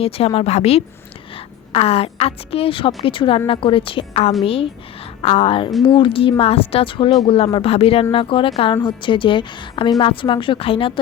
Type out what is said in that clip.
নিয়েছে আমার ভাবি। আর আজকে সব কিছু রান্না করেছি আমি। আর মুরগি মাছ টাছ হলো ওগুলো আমার ভাবি রান্না করে, কারণ হচ্ছে যে আমি মাছ মাংস খাই না তো।